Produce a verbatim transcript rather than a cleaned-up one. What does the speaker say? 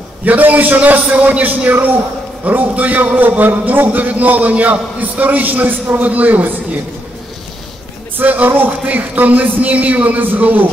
Я думаю, що наш сьогоднішній рух, рух до Європи, рух до відновлення історичної справедливості, це рух тих, хто не знімів і не зглух.